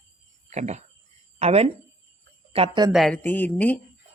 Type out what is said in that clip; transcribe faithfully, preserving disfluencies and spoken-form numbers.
കണ്ടോ, അവൻ കർട്ടൻ താഴ്ത്തി. ഇനി.